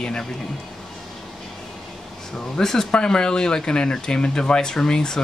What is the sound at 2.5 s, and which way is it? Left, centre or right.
Speech, centre.